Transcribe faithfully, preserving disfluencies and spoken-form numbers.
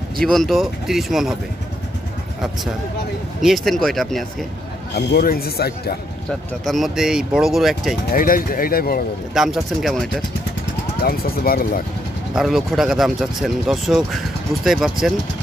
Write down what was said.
জীবন্ত তিরিশ মন হবে। আচ্ছা, নিয়ে এসছেন কয়টা আপনি আজকে? আমি গরু এনেছি চারটা। চারটা, তার মধ্যে এই বড় গরু একটাই? এইটাই এইটাই বড় গরু। দাম চাচ্ছেন কেমন এটার? দাম চাচ্ছে বারো লাখ। বারো লক্ষ টাকা দাম চাচ্ছেন। দর্শক বুঝতেই পারছেন।